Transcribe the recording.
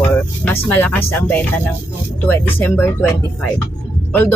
Mas malakas ang benta ng December 25. Although,